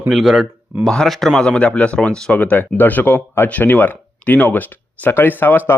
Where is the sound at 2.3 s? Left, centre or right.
Left.